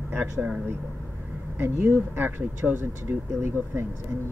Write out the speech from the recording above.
Actually are illegal. And you've actually chosen to do illegal things, and